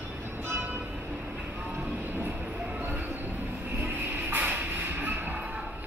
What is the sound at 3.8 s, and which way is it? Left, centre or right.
Music, right.